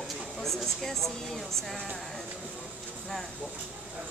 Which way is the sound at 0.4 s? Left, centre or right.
Centre.